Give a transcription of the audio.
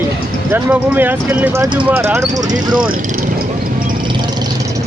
જન્મભૂમિ હાઈસ્કૂલની બાજુમાં રાણપુર ગીબ રોડ.